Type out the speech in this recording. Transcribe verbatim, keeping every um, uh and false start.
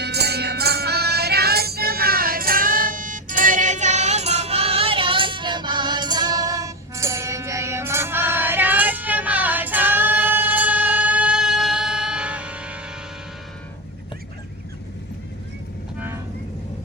जय महाराष्ट्र माझा, गर्जा महाराष्ट्र माझा, जय जय महाराष्ट्र माझा.